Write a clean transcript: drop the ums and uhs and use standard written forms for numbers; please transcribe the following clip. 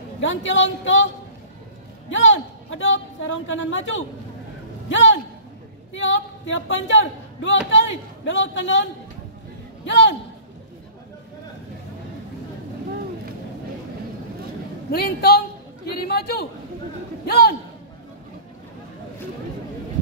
Ganti langkah. Jalan, hadap serong kanan maju. Jalan. Tiap, tiap panjar, dua kali belok kanan. Jalan. Melintang kiri maju. Jalan.